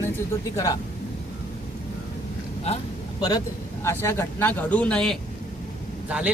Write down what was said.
ती करा. हा? परत अशा घटना घडू नये. झाले.